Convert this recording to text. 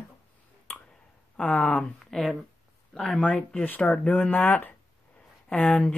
I might just start doing that and